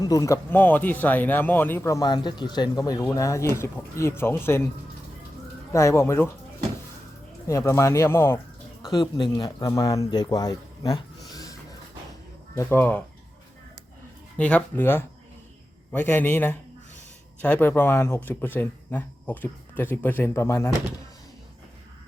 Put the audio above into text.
ดุลกับหม้อที่ใส่นะหม้อนี้ประมาณจะกี่เซนก็ไม่รู้นะ20 22เซน ได้บอกไม่รู้ เนี่ยประมาณนี้หม้อคืบหนึ่งอะประมาณใหญ่กว่าอีกนะ แล้วก็ นี่ครับเหลือ ไว้แค่นี้นะ ใช้ไปประมาณ 60%นะ60-70%ประมาณนั้น